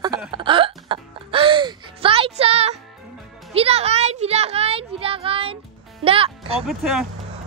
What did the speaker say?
Weiter! Wieder rein, wieder rein, wieder rein. Na. Oh, bitte.